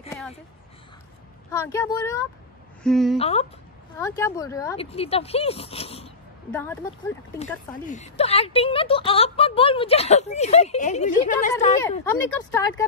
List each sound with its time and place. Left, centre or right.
1.5 s speech: centre
3.2 s speech: left
4.0 s speech: centre
6.5 s speech: centre
7.3 s speech: left
12.0 s speech: centre